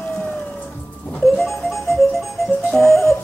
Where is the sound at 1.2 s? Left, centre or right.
Centre.